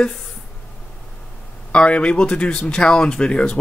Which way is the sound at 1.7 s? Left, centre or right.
Left.